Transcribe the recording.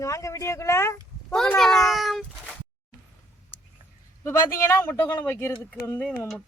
வாங்க வீடியோக்குள்ள போகலாம். இப்போ பார்த்தீங்கன்னா முட்டை குழம்பு வைக்கிறதுக்கு வந்து நம்ம முட்டை.